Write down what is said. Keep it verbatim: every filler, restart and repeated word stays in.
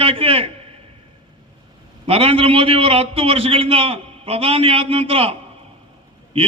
ಆಗಿದೆ. ನರೇಂದ್ರ ಮೋದಿ ಅವರು ಹತ್ತು ವರ್ಷಗಳಿಂದ ಪ್ರಧಾನಿ ಆದ ನಂತರ.